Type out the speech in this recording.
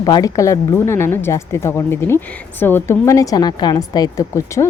Body colour ಬ್ಲೂನ ನಾನು ಜಾಸ್ತಿ ತೊಗೊಂಡಿದ್ದೀನಿ. ಸೊ ತುಂಬಾ ಚೆನ್ನಾಗಿ ಕಾಣಿಸ್ತಾ ಇತ್ತು ಕುಚ್ಚು.